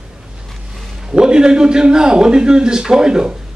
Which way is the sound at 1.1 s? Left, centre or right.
Right.